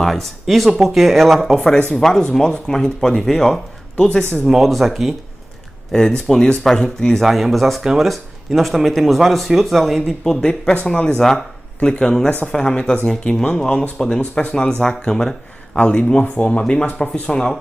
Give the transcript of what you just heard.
Isso porque ela oferece vários modos, como a gente pode ver, ó, todos esses modos aqui disponíveis para a gente utilizar em ambas as câmeras. E nós também temos vários filtros, além de poder personalizar. Clicando nessa ferramentazinha aqui, manual, nós podemos personalizar a câmera ali de uma forma bem mais profissional.